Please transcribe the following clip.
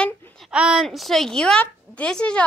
So you have, this is